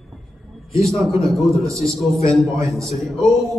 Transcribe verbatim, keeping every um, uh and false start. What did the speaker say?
He's not gonna go to the Cisco fanboy and say, oh,